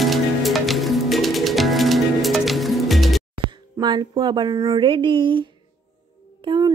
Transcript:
মালপোয়া বানানো রেডি। কেমন?